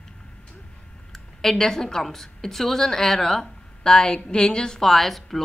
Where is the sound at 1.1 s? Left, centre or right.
Centre.